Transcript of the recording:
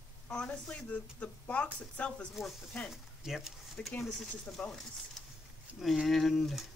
Honestly, the box itself is worth the pen. Yep. The canvas is just a bonus. And